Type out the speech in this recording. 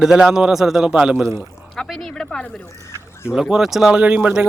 വടുതല എന്ന് പറയുന്ന സ്ഥലത്താണ് പാലം വരുന്നത്. അപ്പൊ ഇനി ഇവിടെ പാലം വരുമോ? ഇവിടെ കുറച്ച് നാൾ കഴിയുമ്പോഴത്തേക്കും.